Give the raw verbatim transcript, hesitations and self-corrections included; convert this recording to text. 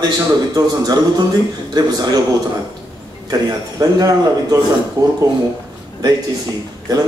దేశంలో విధ్వంసం జరుగుతుంది, రేపు జరగబోతున్నది. కానీ ఆ తెలంగాణలో విధ్వంసాన్ని కోరుకోము. దయచేసి తెలంగాణ.